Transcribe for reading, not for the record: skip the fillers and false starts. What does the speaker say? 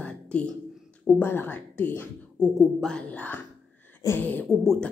Te, obalaka te, okobala, obota.